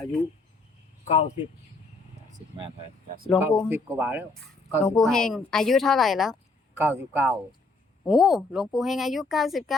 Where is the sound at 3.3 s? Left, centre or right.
Centre.